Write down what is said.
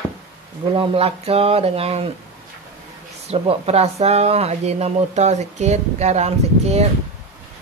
Gula Melaka dengan serbuk perasa, Ajinomoto sikit, garam sikit.